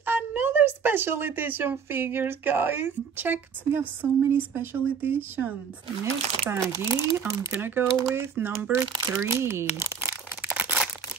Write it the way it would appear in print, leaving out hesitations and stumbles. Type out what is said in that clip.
Another special edition figures, guys. Check. We have so many special editions. Next baggie, I'm gonna go with number 3.